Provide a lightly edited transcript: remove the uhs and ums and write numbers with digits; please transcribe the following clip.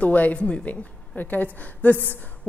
The wave moving. Okay, this